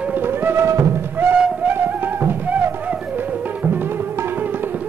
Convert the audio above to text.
(no speech)